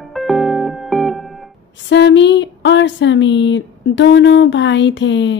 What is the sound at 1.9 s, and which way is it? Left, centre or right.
Speech, left.